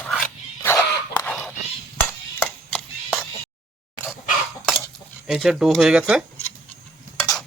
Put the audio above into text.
এই যে ডো হয়ে গেছে।